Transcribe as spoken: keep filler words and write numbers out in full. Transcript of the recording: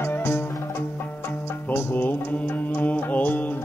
Tohum.